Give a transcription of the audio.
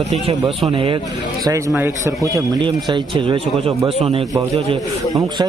છે 201. સાઇઝમાં એક સરખું છે, મીડિયમ સાઇઝ છે. જોઈ શકો છો, 201 ભાવ થયો છે. અમુક સાઇઝ.